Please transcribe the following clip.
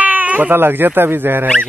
पता लग जाता है अभी जहर है।